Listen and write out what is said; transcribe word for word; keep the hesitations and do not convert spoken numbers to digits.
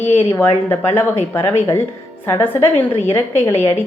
குடியேறி வாழ்ந்த பலவகை பறவைகள் சடசடவென்று இறக்கைகளை அடி.